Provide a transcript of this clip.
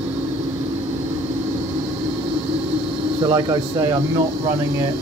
So like I say, I'm not running it